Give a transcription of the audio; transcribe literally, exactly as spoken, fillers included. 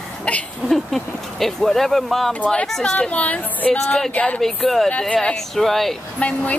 If whatever mom likes, It's whatever mom it's good. It's wants, mom good, got to be good. That's yes, right. My